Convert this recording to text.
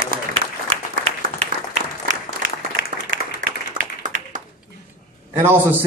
And also